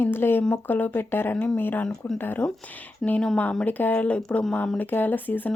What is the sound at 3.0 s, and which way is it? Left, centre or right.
Speech, centre.